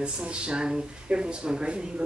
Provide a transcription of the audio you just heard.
The sun's shining, everything's going great, and he